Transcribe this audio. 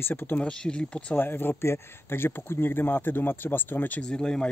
Se potom rozšířili po celé Evropě, takže pokud někde máte doma třeba stromeček s vidlejma.